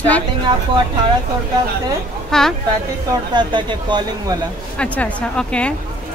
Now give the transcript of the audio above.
Starting आपको 1800 रुपया से 3500 रुपया तक है कॉलिंग वाला। अच्छा, ओके।